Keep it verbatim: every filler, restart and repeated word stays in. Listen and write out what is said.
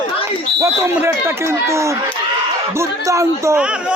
প্রথম রেডটা কিন্তু দুর্দান্ত।